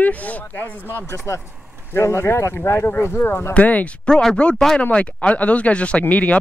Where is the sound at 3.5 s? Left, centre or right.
Left.